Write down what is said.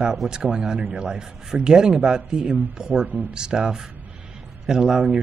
About what's going on in your life, forgetting about the important stuff, and allowing